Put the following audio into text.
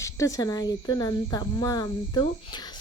ಅಷ್ಟು ಚೆನ್ನಾಗಿತ್ತು. ನನ್ನ ತಮ್ಮ ಅಂತೂ.